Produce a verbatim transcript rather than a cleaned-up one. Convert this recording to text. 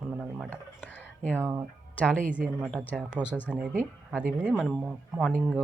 అనమాట. చాలా ఈజీ అనమాట ప్రాసెస్ అనేది. అది మనం మార్నింగ్.